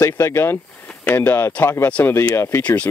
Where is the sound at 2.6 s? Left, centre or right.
Left.